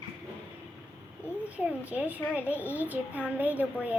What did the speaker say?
İlk önce şöyle iyice pembeyle boyayalım.